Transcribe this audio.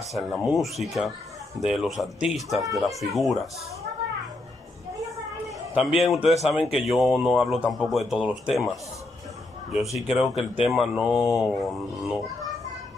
En la música, de los artistas, de las figuras. También ustedes saben que yo no hablo tampoco de todos los temas. Yo sí creo que el tema no.